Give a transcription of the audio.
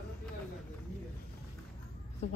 The